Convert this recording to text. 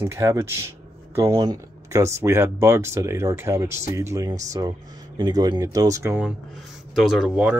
Some cabbage going because we had bugs that ate our cabbage seedlings, so we need to go ahead and get those going. Those are the water.